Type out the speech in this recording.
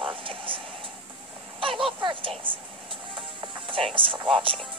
Birthdays. I love birthdays. Thanks for watching.